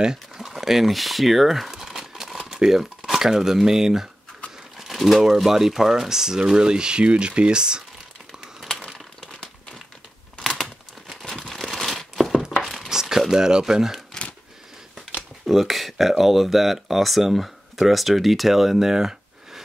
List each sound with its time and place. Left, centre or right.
0.0 s a sound: centre
0.5 s speech: centre
4.7 s crumpling: centre
5.2 s speech: centre
8.7 s a sound: centre
10.4 s crumpling: centre
12.4 s a sound: centre
12.9 s crumpling: centre
13.3 s speech: centre
15.4 s speech: centre